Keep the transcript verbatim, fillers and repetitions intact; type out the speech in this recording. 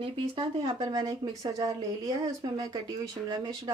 नहीं पीसना। तो यहाँ पर मैंने एक मिक्सर जार ले लिया है, उसमें मैं कटी हुई शिमला मिर्च।